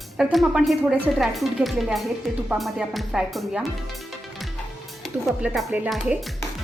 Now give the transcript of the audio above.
प्रथम आपण हे थोडेसे ड्रायफ्रूट घेतलेले आहेत, ते तुपामध्ये आपण फ्राय करूया. तूप आपलं तापलेलं आहे.